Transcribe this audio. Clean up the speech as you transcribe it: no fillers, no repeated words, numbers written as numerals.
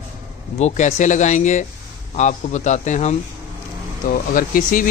वो कैसे लगाएंगे आपको बताते हैं हम। तो अगर किसी भी